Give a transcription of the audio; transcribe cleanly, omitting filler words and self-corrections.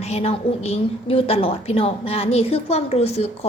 ให้น้องอุ๋งอิ๋งอยู่ตลอดพี่น้องนะคะ นี่คือความรู้สึกข